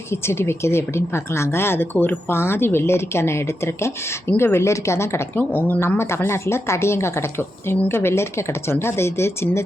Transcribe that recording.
கிச்சடி வைக்கிறது எப்படின்னு பார்க்கலாங்க. அதுக்கு ஒரு பாதி வெள்ளரிக்காய் நான் எடுத்திருக்கேன். இங்கே வெள்ளரிக்காய் தான் கிடைக்கும். நம்ம தமிழ்நாட்டில் தடியங்காய் கிடைக்கும். இங்கே வெள்ளரிக்காய் கிடச்சோண்டு அதை இது சின்ன